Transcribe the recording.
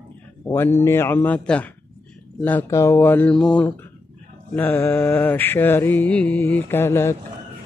wan ni'mata laka wal mulk la sharika lak.